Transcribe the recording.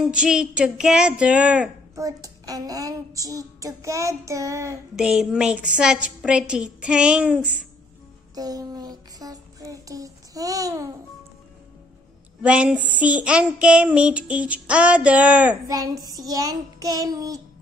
G together. Put N and G together. They make such pretty things. They make such pretty things. When C and K meet each other. When C and K meet